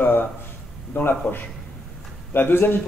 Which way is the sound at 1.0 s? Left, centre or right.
Left.